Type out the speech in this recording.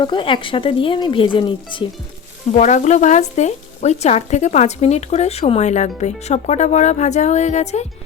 একসাথে দিয়ে আমি ভেজে নিচ্ছি। বড়াগুলো ভাজতে ওই 4 থেকে 5 মিনিট করে সময় লাগবে। সবকটা বড়া ভাজা হয়ে গেছে।